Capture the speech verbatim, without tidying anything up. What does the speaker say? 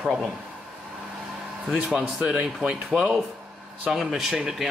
Problem. So this one's thirteen point twelve, so I'm gonna machine it down.